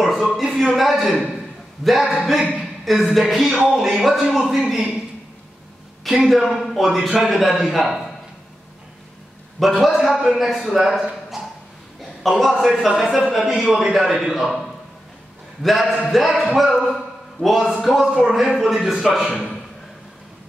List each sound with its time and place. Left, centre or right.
0.0 s a sound: centre
1.8 s a man's voice: centre
2.6 s music: centre
3.7 s a man's voice: centre
6.0 s a man's voice: centre
9.6 s a man's voice: centre
12.2 s a man's voice: centre
15.6 s a man's voice: centre
18.0 s speech: centre
18.3 s a man's voice: centre